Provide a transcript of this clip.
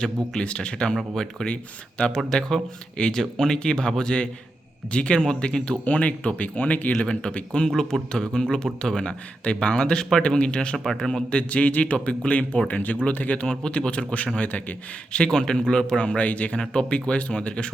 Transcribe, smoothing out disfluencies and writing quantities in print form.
যে বুক লিস্টটা সেটা আমরা প্রোভাইড করি। তারপর দেখো, এই যে অনেকেই ভাবো যে জিকের মধ্যে কিন্তু অনেক টপিক, অনেক ইরেলেভেন্ট টপিক, কোনগুলো পড়তে হবে, কোনগুলো পড়তে হবে না। তাই বাংলাদেশ পার্ট এবং ইন্টারন্যাশনাল পার্টের মধ্যে যেই যেই টপিকগুলো ইম্পর্টেন্ট, যেগুলো থেকে তোমার প্রতি বছর কোশ্চেন হয়ে থাকে, সেই কন্টেন্টগুলোর উপর আমরা এই যে এখানে টপিক ওয়াইজ তোমাদেরকে।